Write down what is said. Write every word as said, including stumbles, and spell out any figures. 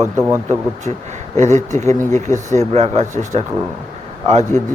তন্ত্রমন্ত্র করছে, এদের থেকে নিজেকে সেফ রাখার চেষ্টা করুন। আজকের।